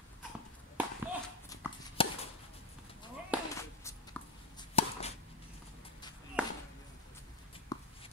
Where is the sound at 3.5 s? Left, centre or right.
Centre.